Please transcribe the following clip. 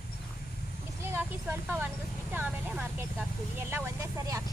ಬಿಸಿಲಿಗೆ ಹಾಕಿ ಸ್ವಲ್ಪ ಒಣಗಿಸ್ಬಿಟ್ಟು ಆಮೇಲೆ ಮಾರ್ಕೆಟ್ಗೆ ಹಾಕ್ತೀವಿ. ಎಲ್ಲ ಒಂದೇ ಸರಿ.